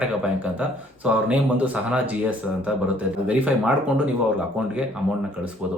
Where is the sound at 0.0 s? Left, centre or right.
Centre.